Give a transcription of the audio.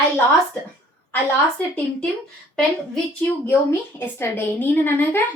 I lost Tim Tim pen which you gave me yesterday. ನೀನು ನನಗೆ.